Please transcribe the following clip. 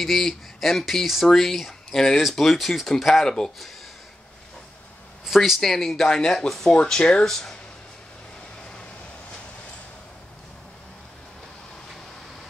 CD, MP3, and it is Bluetooth compatible. Freestanding dinette with 4 chairs.